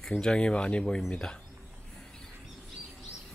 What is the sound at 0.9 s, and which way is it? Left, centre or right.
Speech, centre.